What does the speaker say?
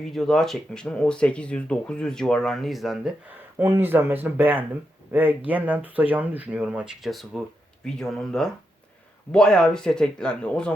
Video daha çekmiştim. O 800-900 civarlarında izlendi. Onun izlenmesini beğendim ve yeniden tutacağını düşünüyorum açıkçası bu videonun da. Bayağı bir set eklendi. O zaman.